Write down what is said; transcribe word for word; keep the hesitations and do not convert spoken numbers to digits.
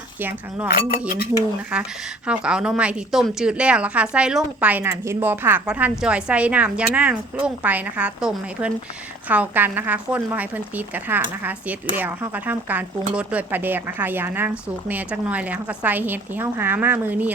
แกงข้างนอกมันบ่เห็นหุงนะคะเฮาก็เอาหน่อไม้ที่ต้มจืดแล้วล่ะค่ะใส่ลงไปนั่นเห็นบ่ผักบ่ทันจอยใส่น้ำยานางลงไปนะคะต้มให้เพิ่นเข้ากันนะคะคนบ่ให้เพิ่นติดกระทะนะคะเสร็จแล้วเฮาก็ทำการปรุงรสด้วยปลาแดกนะคะยานางสุกแหน่จักหน่อยแล้วเฮาก็ใส่เห็ดที่เฮาหามามื้อนี้